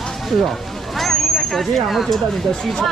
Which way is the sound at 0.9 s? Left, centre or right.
Centre.